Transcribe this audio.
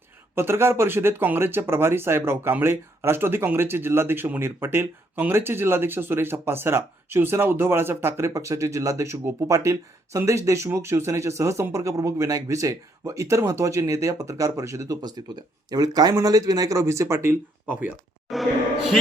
पत्रकार परिषदेत काँग्रेसचे प्रभारी साहेबराव कांबळे, राष्ट्रवादी काँग्रेसचे जिल्हाध्यक्ष मुनीर पटेल, काँग्रेसचे जिल्हाध्यक्ष सुरेश अप्पा सराफ, शिवसेना उद्धव बाळासाहेब ठाकरे पक्षाचे जिल्हाध्यक्ष गोपू पाटील, संदेश देशमुख, शिवसेनेचे सहसंपर्क प्रमुख विनायक भिसे व इतर महत्वाचे नेते या पत्रकार परिषदेत उपस्थित होते. यावेळी काय म्हणालेत विनायकराव भिसे पाटील, पाहूया. ही.